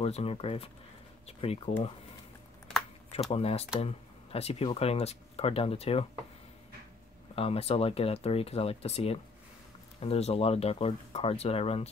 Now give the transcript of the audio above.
Lords in your grave. It's pretty cool. Triple Nastin. I see people cutting this card down to 2. I still like it at 3 because I like to see it. And there's a lot of Dark Lord cards that I run.